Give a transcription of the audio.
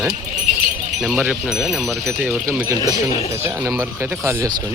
Number చెప్పినాడు కదా, నెంబర్కి అయితే ఎవరికి మీకు ఇంట్రెస్ట్ ఉన్నట్లయితే ఆ నెంబర్కి అయితే కాల్ చేసుకోండి.